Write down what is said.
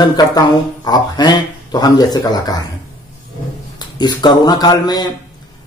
करता हूं। आप हैं तो हम जैसे कलाकार हैं। इस कोरोना काल में।